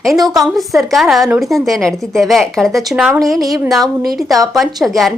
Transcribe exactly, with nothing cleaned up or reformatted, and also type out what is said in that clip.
ಇಂದು ಕಾಂಗ್ರೆಸ್ ಸರ್ಕಾರ ನುಡಿದಂತೆ ನಡೆದಿದ್ದೇವೆ. ಕಳೆದ ಚುನಾವಣೆಯಲ್ಲಿ ನಾವು ನೀಡಿದ ಪಂಚ ಗ್ಯಾರಂಟಿ.